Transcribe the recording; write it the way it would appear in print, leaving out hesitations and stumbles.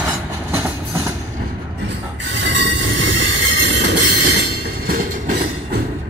(no speech)